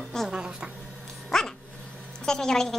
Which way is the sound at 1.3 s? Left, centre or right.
Centre.